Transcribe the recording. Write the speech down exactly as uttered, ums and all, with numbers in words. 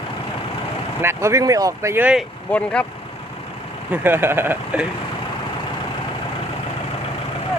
หนักก็วิ่งไม่ออกแต่เย้ยบนครับ